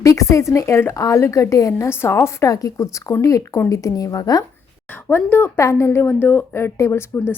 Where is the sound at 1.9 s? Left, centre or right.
Left.